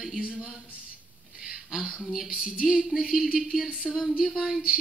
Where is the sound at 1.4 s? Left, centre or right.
Centre.